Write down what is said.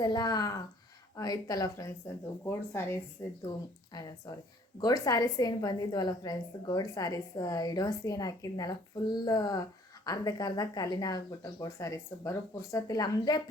ಎಲ್ಲ ಇತ್ತಲ್ಲ ಫ್ರೆಂಡ್ಸ್, ಅದು ಗೋಲ್ಡ್ ಸ್ಯಾರೀಸ್ ಇದ್ದು, ಸಾರಿ, ಗೋಲ್ಡ್ ಸ್ಯಾರೀಸ್ ಏನು ಬಂದಿದ್ವಲ್ಲ friends, gold saris ಇಡೋಸ್ ಏನು ಹಾಕಿದ್ನಲ್ಲ, ಫುಲ್ ಅರ್ಧಕ್ಕೆ ಅರ್ಧ ಖಾಲಿನೇ ಆಗ್ಬಿಟ್ಟು ಗೋಲ್ಡ್ ಸ್ಯಾರೀಸ್. ಬರೋ ಪುರ್ಸೊತ್ತಿಲ್ಲ ಅಂದರೆ.